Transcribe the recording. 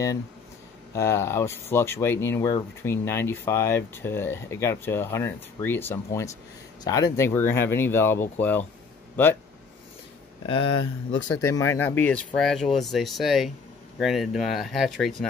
I was fluctuating anywhere between 95 to, it got up to 103 at some points. So I didn't think we were going to have any viable quail. But looks like they might not be as fragile as they say. Granted, my hatch rate's not